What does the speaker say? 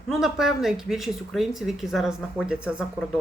Ну, напевно, як і більшість українців, які зараз знаходяться за кордоном.